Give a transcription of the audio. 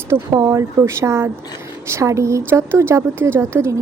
তো ফল, প্রসাদ, শাড়ি, যত যাবতীয় যত জিনিস।